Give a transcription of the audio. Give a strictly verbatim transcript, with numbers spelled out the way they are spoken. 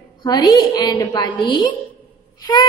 Hari and Bali.